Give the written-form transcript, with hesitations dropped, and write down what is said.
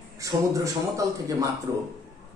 সমুদ্র সমতল থেকে মাত্র